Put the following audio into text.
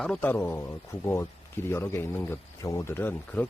따로따로 국어길이 여러 개 있는 경우들은 그럴